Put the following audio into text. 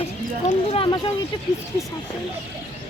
বন্ধুরা, আমার সঙ্গে একটু পিস পিস আছে।